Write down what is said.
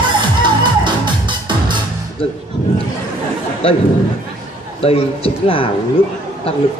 Dừng. Đây chính là nước tăng lực.